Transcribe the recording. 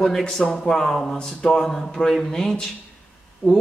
Conexão com a alma se torna proeminente, o